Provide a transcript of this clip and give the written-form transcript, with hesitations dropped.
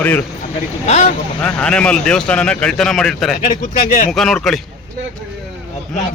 ಇವರು ಆನೆಮಹಲ್ ದೇವಸ್ಥಾನನ ಕಳ್ತನ ಮಾಡಿರ್ತಾರೆ. ಮುಖ ನೋಡ್ಕೊಳ್ಳಿ.